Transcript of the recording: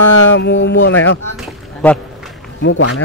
Mua này không? Vâng. Mua quả này.